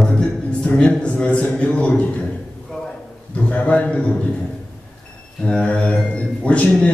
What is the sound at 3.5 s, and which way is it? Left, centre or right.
Speech, left.